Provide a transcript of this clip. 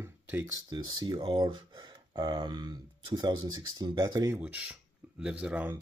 Takes the CR 2016 battery, which lives around.